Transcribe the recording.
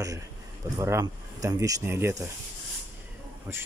По дворам, там вечное лето. Очень.